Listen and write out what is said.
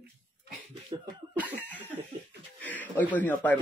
Hoy pues mi papá.